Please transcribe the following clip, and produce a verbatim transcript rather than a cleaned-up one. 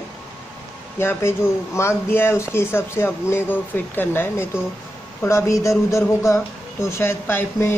यहाँ पे जो मार्क दिया है उसके हिसाब से अपने को फिट करना है, नहीं तो थोड़ा भी इधर उधर होगा तो शायद पाइप में।